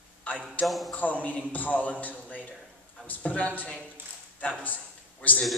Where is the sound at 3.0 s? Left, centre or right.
Left.